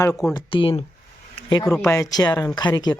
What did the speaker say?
हळकुंड 3, 1 रुपया 4 आणि खारीक 1.